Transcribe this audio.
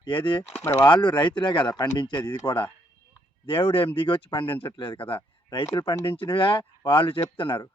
ఏది మరి వాళ్ళు రైతులే కదా పండించేది. ఇది కూడా దేవుడు ఏం దిగొచ్చి పండించట్లేదు కదా, రైతులు పండించినవే వాళ్ళు చెప్తున్నారు.